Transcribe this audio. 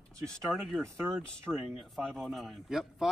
So you started your third string at 509. Yep,